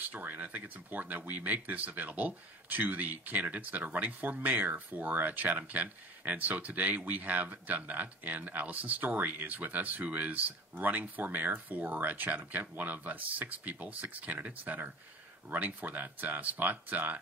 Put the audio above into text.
Story, and I think it's important that we make this available to the candidates that are running for mayor for Chatham-Kent. And so today we have done that, and Allison Storey is with us, who is running for mayor for Chatham-Kent, one of six people, six candidates that are running for that spot.